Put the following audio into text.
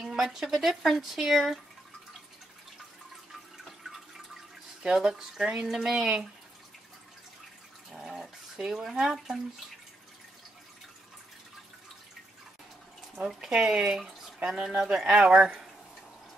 Much of a difference here. Still looks green to me. Let's see what happens. Okay, it's been another hour.